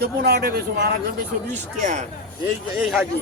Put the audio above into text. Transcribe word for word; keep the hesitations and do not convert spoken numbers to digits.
পনেরোটা বেশি, মারা বেশি বিশ টাকা এই এই হাজি।